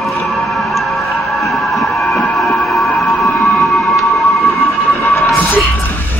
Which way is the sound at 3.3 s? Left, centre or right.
Left.